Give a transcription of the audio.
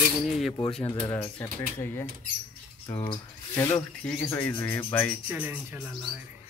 नहीं, ये पोर्शन ज़रा सेपरेट सही है। तो चलो ठीक है भाई ज़ुहैब भाई, चले इंशाअल्लाह।